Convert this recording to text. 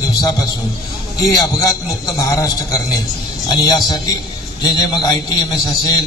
दिवसापासून की अपघातमुक्त महाराष्ट्र करणे आणि यासाठी जे जे मग ITMS असेल.